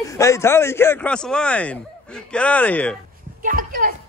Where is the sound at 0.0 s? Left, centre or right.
Centre.